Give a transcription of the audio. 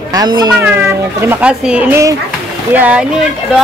Amin. Terima kasih. Ini ya, ini doa.